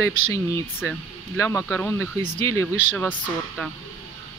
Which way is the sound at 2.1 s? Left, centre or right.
Right.